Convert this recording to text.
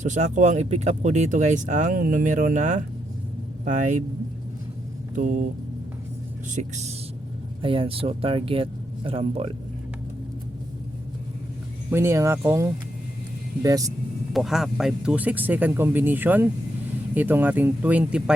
So sa ako ang i-pick up ko dito guys ang numero na 5, 2, 6. Ayan, so target rumble. Muni ang akong best po ha, 5, 2, 6 second combination. Itong ating 25.